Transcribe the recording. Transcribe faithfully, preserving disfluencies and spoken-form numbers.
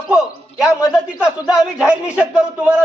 नको. त्या मदतीचा सुद्धा आम्ही जाहीर निषेध करू तुम्हाला.